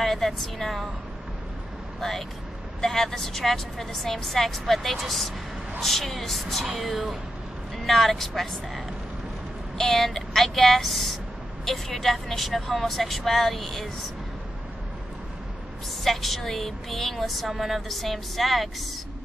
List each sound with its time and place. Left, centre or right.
0.0 s a woman's voice: centre
2.0 s a woman's voice: centre
16.0 s a woman's voice: centre